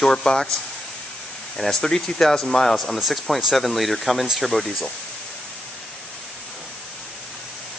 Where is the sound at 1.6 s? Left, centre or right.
Centre.